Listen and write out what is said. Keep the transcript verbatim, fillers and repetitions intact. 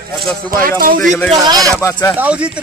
अच्छा सुबह का मुंह देख लेगा। अरे बादशाह। ताऊ जीत।